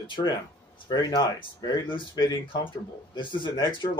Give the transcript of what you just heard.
The trim, it's very nice, very loose fitting, comfortable. This is an extra